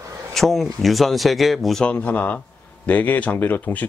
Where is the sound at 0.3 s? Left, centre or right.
Centre.